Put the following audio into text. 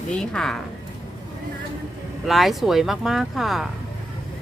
นี่ค่ะ ลายสวยมากๆค่ะ